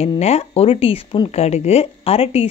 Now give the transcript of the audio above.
எண்ணெய், 1 டீஸ்பூன் கடுகு, அரை.